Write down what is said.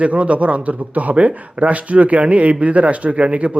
যে কোনো দফার অন্তর্ভুক্ত হবে। রাষ্ট্রীয় কেরানি, এই বিধিতে রাষ্ট্রীয় কেরানিকে।